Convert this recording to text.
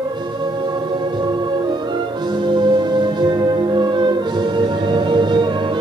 (no speech)